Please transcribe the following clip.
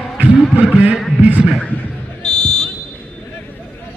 Keeper के बीच में।